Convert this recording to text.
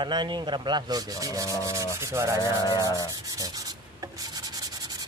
Karena ini ngerempelas loh, jadi itu suaranya ya.